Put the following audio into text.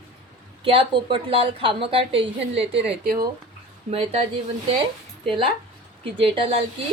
क्या पोपटलाल, खामखा टेन्शन लेते रहते हो? मेहताजी म्हणते त्याला की जेठालाल की.